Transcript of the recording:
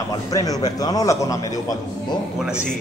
Al premio Ruperto Nanolla con Amedeo Palumbo. Buonasera.